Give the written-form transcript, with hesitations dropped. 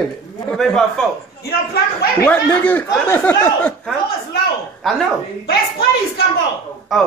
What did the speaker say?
Maybe about 4. You don't plumb it? Wait a minute. What, nigga? 4 is low. Huh? 4 is low. I know. Best putties gumbo. Oh.